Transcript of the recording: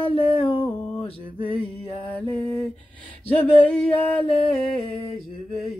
Aller, oh, je vais y aller, je vais y aller, je vais.